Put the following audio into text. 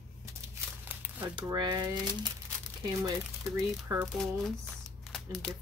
A gray. Came with 3 purples in different.